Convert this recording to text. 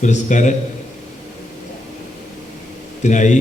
പുരസ്കാരത്തിനായി.